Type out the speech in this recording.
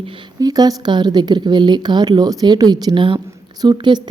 Vikas car దగ్గరికి వెళ్ళి కారులో సేటు ఇచ్చిన సూట్ కేస్.